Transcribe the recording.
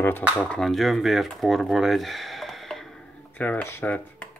Maradhatatlan gyömbérporból egy keveset.